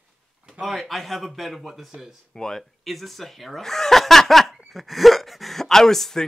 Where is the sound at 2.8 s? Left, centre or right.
Centre.